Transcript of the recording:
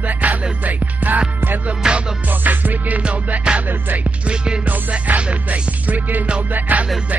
The Alizé, high as a motherfucker, drinking on the Alizé, drinking on the Alizé, drinking on the Alizé.